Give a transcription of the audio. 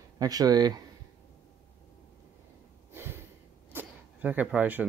Actually, I feel like I probably shouldn't.